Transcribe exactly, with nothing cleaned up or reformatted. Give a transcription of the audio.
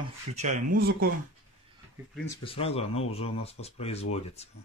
Включаем музыку, и, в принципе, сразу она уже у нас воспроизводится.